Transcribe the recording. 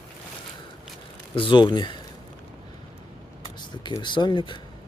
Ззовні. Ось такий ось сальник.